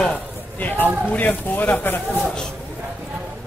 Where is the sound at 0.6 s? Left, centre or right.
Left.